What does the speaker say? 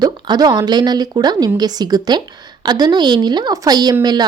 ಅದು ಆನ್ಲೈನಲ್ಲಿ ಕೂಡ ನಿಮಗೆ ಸಿಗುತ್ತೆ. ಅದನ್ನು ಏನಿಲ್ಲ, 5 ml.